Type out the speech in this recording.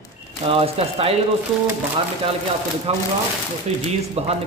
इसका स्टाइल दोस्तों बाहर निकाल के आपको दिखाऊंगा। दोस्तों जीन्स बाहर।